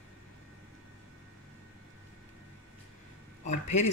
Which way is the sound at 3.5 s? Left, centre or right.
Centre.